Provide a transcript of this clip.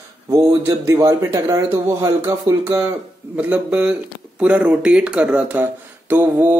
वो जब दीवार पे टकरा रहा तो वो हल्का फुल्का मतलब पूरा रोटेट कर रहा था, तो वो।